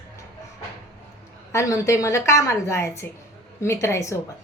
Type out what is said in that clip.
आणि म्हणतोय मला कामाला जायचंय मित्रासोबत.